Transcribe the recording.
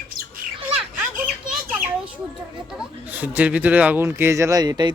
তাহলে আগুন কে জ্বালাবে সূর্যের ভেতরে? সূর্যের ভিতরে আগুন কে জ্বালায়, এটাই।